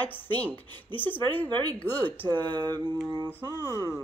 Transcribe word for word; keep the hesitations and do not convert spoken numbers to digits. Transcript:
Thing. This is very, very good. Um, hmm.